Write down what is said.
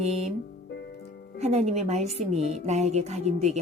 하나님의 말씀이 나에게 각인되게.